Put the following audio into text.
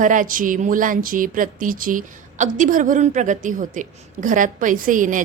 घराची, मुलांची, प्रतीची अगदी भरभरून प्रगती होते. घरात पैसे येण्याची.